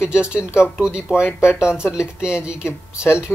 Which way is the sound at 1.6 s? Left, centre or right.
Centre.